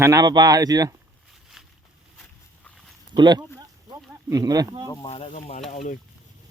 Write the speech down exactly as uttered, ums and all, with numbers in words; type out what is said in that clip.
หาน้ำประปาไอ้ทีนะ คุณเลย อืมมาเลย ร่มมาแล้วร่มมาแล้วเอาเลย